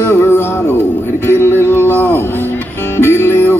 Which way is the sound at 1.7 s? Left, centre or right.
Left.